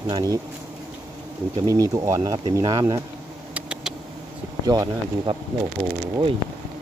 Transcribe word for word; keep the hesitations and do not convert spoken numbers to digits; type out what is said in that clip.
หน้านี้ ถึงจะไม่มีตัวอ่อนนะครับ แต่มีน้ำนะ สุดยอดนะดูครับ โอ้โห